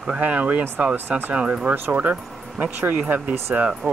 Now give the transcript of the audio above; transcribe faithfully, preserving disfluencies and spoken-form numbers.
Go ahead and reinstall the sensor in reverse order. Make sure you have these uh,